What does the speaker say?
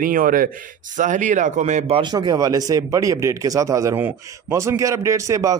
और साहली इलाकों में बारिशों के हवाले से बड़ी अपडेट के साथ हाजिर हूँ। मौसम की हर अपडेट से।